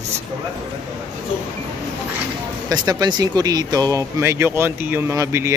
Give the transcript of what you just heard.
Tapos napansin ko rito, medyo konti yung mga bilihan.